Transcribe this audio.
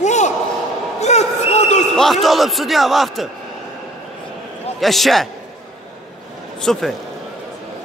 Vaxt olub, sudya, vaxtı. Qəşəng. Super.